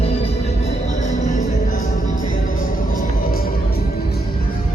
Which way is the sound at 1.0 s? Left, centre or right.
Left.